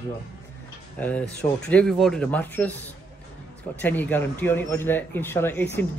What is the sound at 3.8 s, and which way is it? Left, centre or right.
Speech, centre.